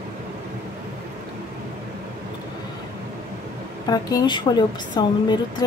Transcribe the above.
Para quem escolheu a opção número